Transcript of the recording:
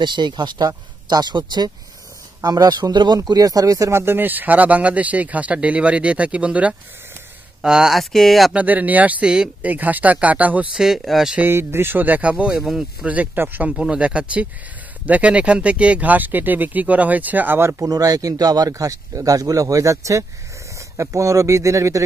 সেই ঘাসটা চাষ হচ্ছে। আমরা সুন্দরবন কুরিয়ার সার্ভিসের মাধ্যমে সারা বাংলাদেশে এই ঘাসটা ডেলিভারি দিয়ে থাকি। বন্ধুরা, আজকে আপনাদের নিয়ে আসছি এই ঘাসটা কাটা হচ্ছে সেই দৃশ্য দেখাবো এবং প্রজেক্টটা সম্পূর্ণ দেখাচ্ছি। দেখেন, এখান থেকে ঘাস কেটে বিক্রি করা হয়েছে, আবার পুনরায় কিন্তু আবার ঘাসগুলো হয়ে যাচ্ছে। 15-20 দিনের ভিতরে।